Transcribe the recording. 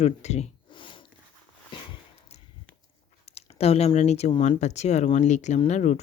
root three। তাহলে আমরা নিচে ওয়ান পাচ্ছি, আর ওয়ান লিখলাম না, রুট।